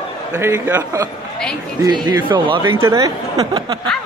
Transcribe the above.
There you go. Thank you. Do you feel loving today?